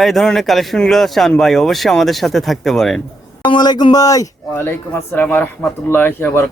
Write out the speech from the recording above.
এই ধরনের কালেকশনগুলো চান ভাই, অবশ্যই আমাদের সাথে থাকতে পারেন। আসসালামু আলাইকুম ভাই। ওয়ালাইকুম আসসালাম রহমতুল্লাহি।